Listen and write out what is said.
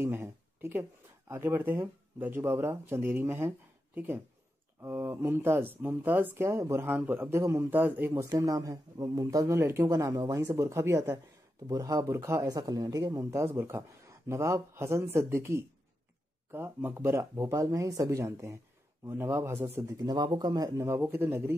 में है, ठीक है। आगे बढ़ते हैं, बैजू बावरा चंदेरी में है, ठीक है। मुमताज़, मुमताज़ क्या है? बुरहानपुर। अब देखो मुमताज़ एक मुस्लिम नाम है, मुमताज़ में लड़कियों का नाम है, वहीं से बुरखा भी आता है, तो बुरहा बुरखा ऐसा कर लेना, ठीक है, मुमताज़ बुरखा। नवाब हसन सिद्दीकी का मकबरा भोपाल में है, सभी जानते हैं। नवाब हसन सिद्दीकी, नवाबों की तो नगरी।